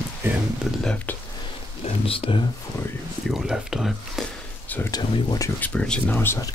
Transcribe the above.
In the left lens there for your left eye. So tell me what you're experiencing now. Is that